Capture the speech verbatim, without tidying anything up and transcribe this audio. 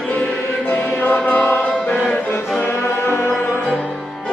Mio non.